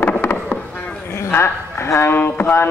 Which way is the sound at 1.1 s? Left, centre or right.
Left.